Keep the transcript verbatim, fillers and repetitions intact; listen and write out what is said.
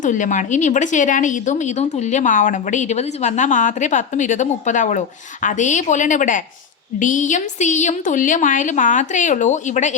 തുല്യമാണ്. ഇനി ഇവിടെ ചേരാൻ ഇതും ഇതും തുല്യമാവണം. ഇവിടെ ഇരുപത് വന്നാൽ മാത്രമേ പത്തും ഇരുപതും മുപ്പതാവുള്ളൂ. അതേപോലെയാണ് ഇവിടെ ഡിയും സിയും തുല്യമായാൽ മാത്രമേ ഉള്ളൂ ഇവിടെ.